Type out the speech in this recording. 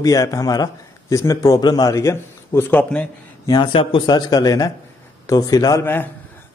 भी ऐप है हमारा जिसमें प्रॉब्लम आ रही है उसको अपने यहाँ से आपको सर्च कर लेना है। तो फिलहाल मैं